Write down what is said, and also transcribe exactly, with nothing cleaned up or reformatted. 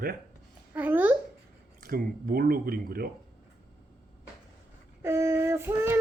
그래? 아니, 그럼 뭘로 그림 그려? 음, 색연.